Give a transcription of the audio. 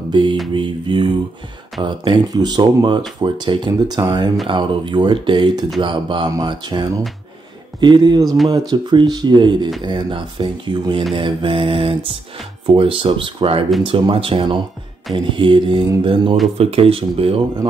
B Review. Thank you so much for taking the time out of your day to drop by my channel. It is much appreciated, and I thank you in advance for subscribing to my channel and hitting the notification bell, and